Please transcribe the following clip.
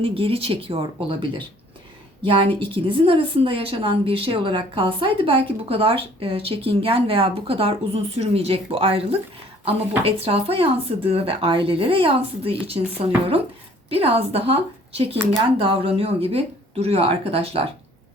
Geri çekiyor olabilir. Yani ikinizin arasında yaşanan bir şey olarak kalsaydı belki bu kadar çekingen veya bu kadar uzun sürmeyecek bu ayrılık. Ama bu etrafa yansıdığı ve ailelere yansıdığı için sanıyorum biraz daha çekingen davranıyor gibi duruyor arkadaşlar.